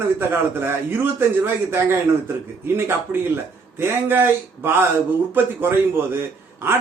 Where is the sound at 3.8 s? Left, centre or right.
Right.